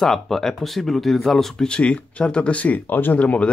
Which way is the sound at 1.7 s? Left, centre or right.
Left.